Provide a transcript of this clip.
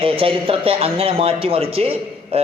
ചരിത്രത്തെ അങ്ങനെ മാറ്റിമറിച്ച്.